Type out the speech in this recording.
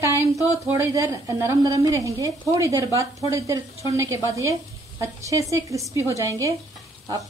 Time तो थोड़ी देर नरम नरम ही रहेंगे, थोड़ी देर बाद, थोड़ी देर छोड़ने के बाद ये अच्छे से क्रिस्पी हो जाएंगे। आप।